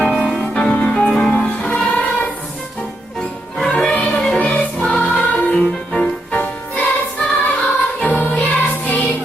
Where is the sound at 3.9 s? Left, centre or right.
Left.